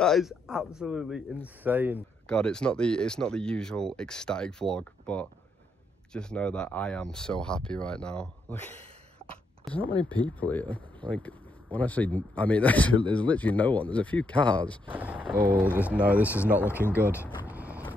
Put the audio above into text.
That is absolutely insane. God, it's not the usual ecstatic vlog, but just know that I am so happy right now. Look, there's not many people here. Like, when I say, I mean, there's literally no one. There's a few cars. Oh, no, this is not looking good.